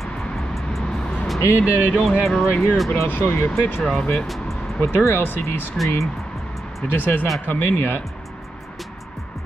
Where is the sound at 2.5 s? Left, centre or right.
Left.